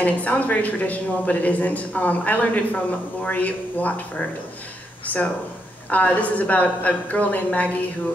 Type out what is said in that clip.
And it sounds very traditional, but it isn't. I learned it from Lori Watford. So this is about a girl named Maggie who